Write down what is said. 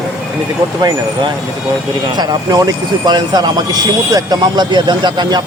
নিচে করতে পারি না দাদা, নিচে জরিমানা। স্যার, আপনি অনেক কিছু পারেন স্যার, আমাকে সীমিত একটা মামলা দিয়ে দেন যাতে আমি।